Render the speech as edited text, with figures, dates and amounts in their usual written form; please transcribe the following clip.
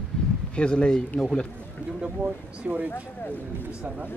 Phase ላይ ነው ሁለት። እንዲሁም ደግሞ sewerage ይሰራል።